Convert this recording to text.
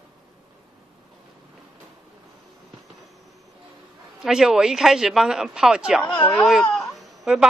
而且我一开始帮他泡脚，我有帮。